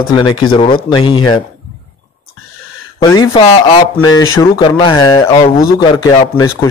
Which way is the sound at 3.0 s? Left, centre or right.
Centre.